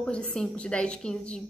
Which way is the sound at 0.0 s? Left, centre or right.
Centre.